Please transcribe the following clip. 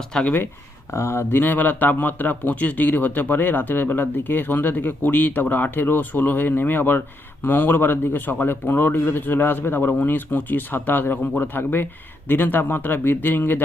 থাকবে। দিনের বেলার তাপমাত্রা 25 ডিগ্রি হতে পারে, রাতের বেলার দিকে সন্ধ্যার দিকে 20, তারপরে 18, 16 হয়ে নেমে আবার মঙ্গলবারের দিকে সকালে 15 ডিগ্রিতে চলে আসবে, তারপরে 19, 25, 27 এরকম করে থাকবে। দিনের তাপমাত্রা বৃদ্ধির ইঙ্গিত।